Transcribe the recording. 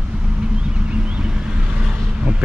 (no speech)